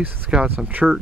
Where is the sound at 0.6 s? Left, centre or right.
Right.